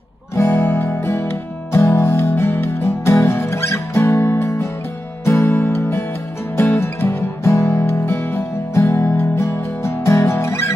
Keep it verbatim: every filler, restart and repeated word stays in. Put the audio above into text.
(no speech)